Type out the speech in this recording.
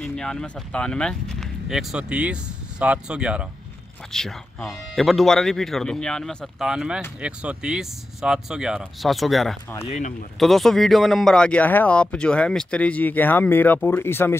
9997 130 711। अच्छा हाँ, एक बार दोबारा रिपीट कर दो। 9997 130 711। 711। हाँ, यही नंबर है। तो दोस्तों वीडियो में नंबर आ गया है। आप जो है मिस्त्री जी के यहाँ मीरापुर ईसा।